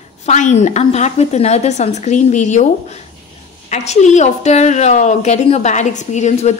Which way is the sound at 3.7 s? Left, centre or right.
Left.